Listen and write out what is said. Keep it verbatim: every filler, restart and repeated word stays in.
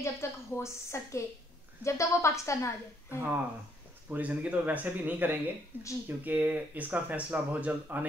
जब तक हो सके, जब तक वो पाकिस्तान ना आ जाए। हाँ, पूरी ज़िंदगी तो वैसे भी नहीं करेंगे जी, क्योंकि इसका फैसला बहुत जल्द आने।